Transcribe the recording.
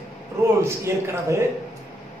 Rules இருக்கிறது.